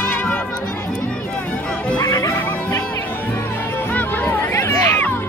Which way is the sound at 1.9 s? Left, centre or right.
Left.